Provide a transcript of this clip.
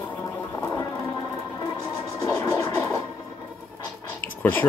Of course, you're